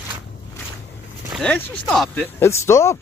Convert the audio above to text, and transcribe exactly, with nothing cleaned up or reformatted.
Yeah, she stopped it. It stopped.